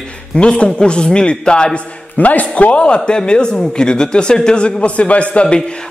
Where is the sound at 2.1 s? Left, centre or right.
Left.